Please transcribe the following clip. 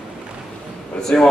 Recimo.